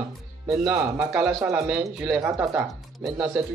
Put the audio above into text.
Maintenant, ma kalash à la main, je les ratata. Maintenant, c'est